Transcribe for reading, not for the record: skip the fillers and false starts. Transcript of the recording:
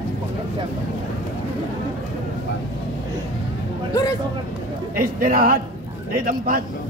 Lurus. Istirahat di tempat.